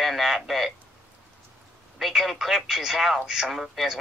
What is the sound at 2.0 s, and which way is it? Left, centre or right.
Speech, centre.